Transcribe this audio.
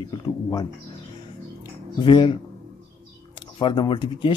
Equal to 1, where for the multiplication.